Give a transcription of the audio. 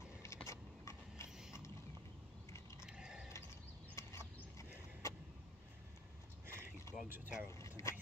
These bugs are terrible tonight.